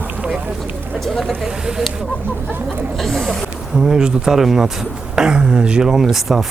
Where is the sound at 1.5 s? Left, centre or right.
Centre.